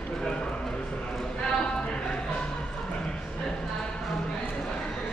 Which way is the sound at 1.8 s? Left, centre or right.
Left.